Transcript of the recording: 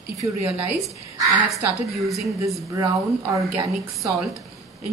If you realized, I have started using this brown organic salt.